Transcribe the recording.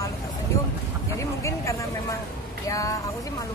Tersenyum. Jadi mungkin karena memang ya aku sih malu.